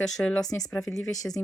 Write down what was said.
Też los niesprawiedliwie się z nim